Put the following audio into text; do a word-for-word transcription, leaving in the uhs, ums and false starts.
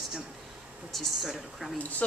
System, which is sort of a crummy. So.